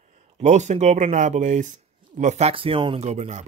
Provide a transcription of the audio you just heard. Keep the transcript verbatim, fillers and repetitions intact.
Los Ingobernables, La Facción Ingobernable.